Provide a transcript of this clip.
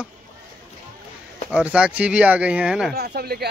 और साक्षी भी आ गई हैं, है ना? सब लेके।